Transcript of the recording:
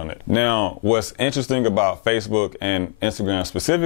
Now, what's interesting about Facebook and Instagram specifically